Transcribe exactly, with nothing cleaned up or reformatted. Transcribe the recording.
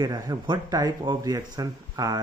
कह रहा है what type of reaction are।